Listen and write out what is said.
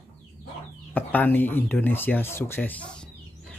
Petani Indonesia sukses.